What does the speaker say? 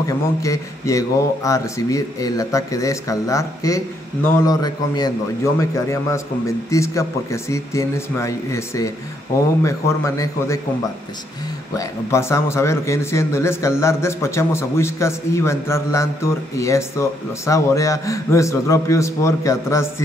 Pokémon que llegó a recibir el ataque de Escaldar, que no lo recomiendo. Yo me quedaría más con Ventisca porque así tienes un mejor manejo de combates. Bueno, pasamos a ver lo que viene siendo el Escaldar. Despachamos a Whiskas y va a entrar Lanturn y esto lo saborea nuestro Tropius porque atrás